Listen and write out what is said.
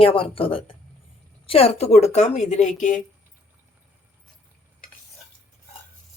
വറുത്തത് ചേർത്ത് കൊടുക്കാം ഇതിലേക്ക്.